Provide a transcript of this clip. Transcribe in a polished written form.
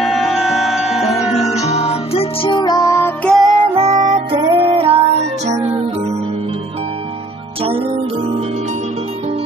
कभी हाथ छुड़ा के मैं तेरा चल दूं, चल दूं।